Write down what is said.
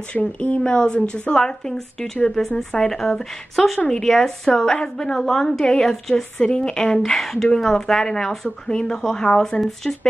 Answering emails and just a lot of things due to the business side of social media. So it has been a long day of just sitting and doing all of that, and I also cleaned the whole house, and it's just